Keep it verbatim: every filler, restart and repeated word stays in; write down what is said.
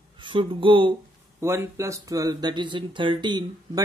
should go one plus twelve, that is in thirteen, but.